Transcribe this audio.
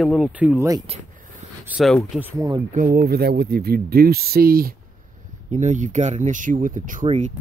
A little too late. So just want to go over that with you. If you do see, you've got an issue with a tree.